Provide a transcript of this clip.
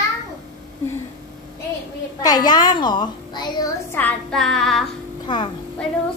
นี่มีปลา ไก่ย่างเหรอ ไปดูสารปลา ค่ะ ไปดู